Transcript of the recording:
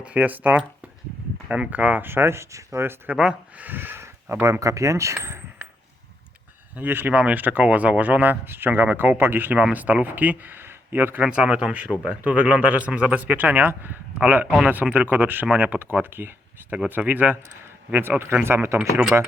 Fiesta MK6 to jest chyba, albo MK5. Jeśli mamy jeszcze koło założone, ściągamy kołpak, jeśli mamy stalówki i odkręcamy tą śrubę. Tu wygląda, że są zabezpieczenia, ale one są tylko do trzymania podkładki, z tego co widzę, więc odkręcamy tą śrubę.